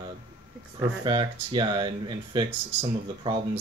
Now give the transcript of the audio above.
perfect, and fix some of the problems.